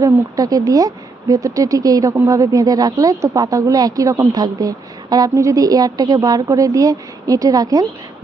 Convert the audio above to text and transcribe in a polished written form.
মুখটাকে দিয়ে ভেতরটা ঠিক এইরকমভাবে বেঁধে রাখলে তো পাতাগুলো একই রকম থাকবে। আর আপনি যদি এয়ারটাকে বার করে দিয়ে এঁটে রাখেন।